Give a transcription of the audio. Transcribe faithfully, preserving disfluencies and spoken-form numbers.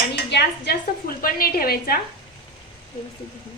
आणि गॅस जास्त फुल पण नाही ठेवायचा. व्यवस्थित.